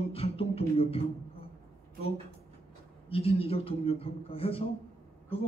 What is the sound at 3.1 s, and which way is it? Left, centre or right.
A man's voice, centre.